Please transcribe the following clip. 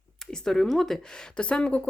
Історію моди, то саме Коко.